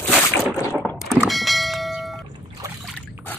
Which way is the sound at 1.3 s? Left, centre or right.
Centre.